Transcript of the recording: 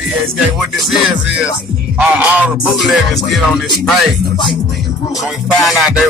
DXK. What this is, is all the bootleggers get on this page. When we find out they